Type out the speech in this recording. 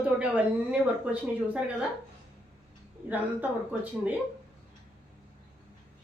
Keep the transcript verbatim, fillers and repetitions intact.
తోటి అవన్నీ వర్క్ వచ్చినాయి చూసారు కదా, ఇదంతా వర్క్ వచ్చింది.